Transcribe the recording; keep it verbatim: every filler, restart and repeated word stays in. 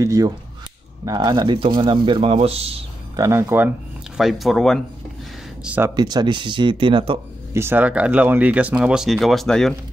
Video. Naa na dito nga number mga boss, kanang kuan five four one sa Pizza D C City na to. Isa ra ka adlaw ang ligas mga boss, gigawas dayon.